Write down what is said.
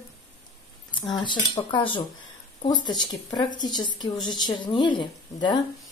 Сейчас покажу. Косточки практически уже чернели, да?